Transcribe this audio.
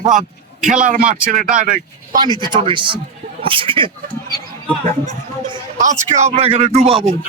খেলার মাঠ ছেড়ে ডাইরেক্ট পানিতে চলে এসেছি। আজকে আমরা এখানে ডুবাবো।